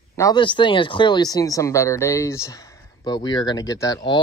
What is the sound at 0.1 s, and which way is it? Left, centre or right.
Speech, centre.